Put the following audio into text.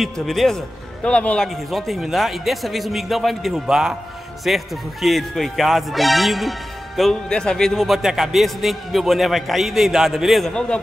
Beleza? Então lá vamos lá, guerreiros, vamos terminar. E dessa vez o Mig não vai me derrubar, certo? Porque ele ficou em casa dormindo. Então dessa vez não vou bater a cabeça, nem que meu boné vai cair, nem nada, beleza? Vamos dar um